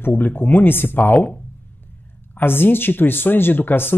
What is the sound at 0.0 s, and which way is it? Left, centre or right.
Speech, left.